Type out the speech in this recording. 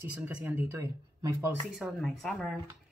Season kasi yan dito eh. May fall season, may summer.